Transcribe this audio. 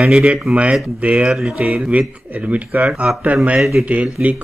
Candidate match their detail with admit card. After match detail, click